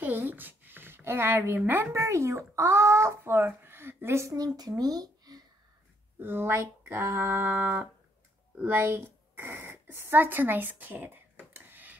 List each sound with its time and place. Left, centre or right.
0.0 s speech: right
4.4 s speech: right
6.2 s a sound: right
8.5 s speech: right
11.5 s dishes: right